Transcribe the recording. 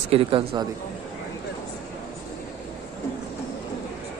Kirikan Sadiq.